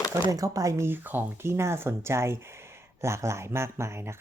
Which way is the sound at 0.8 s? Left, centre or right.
Right.